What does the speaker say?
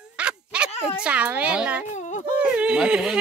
Chabela. Más que